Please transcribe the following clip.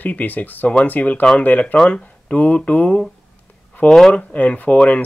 3p6. So once you will count the electron, 2, 2, 4 and 4 and